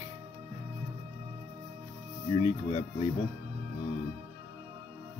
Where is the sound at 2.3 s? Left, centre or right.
Left.